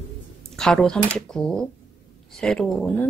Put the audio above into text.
가로 39, 세로는